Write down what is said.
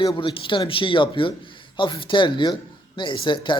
Burada iki tane bir şey yapıyor. Hafif terliyor. Neyse.